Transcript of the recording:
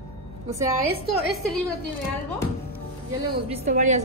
O sea, este libro tiene algo, ya lo hemos visto varias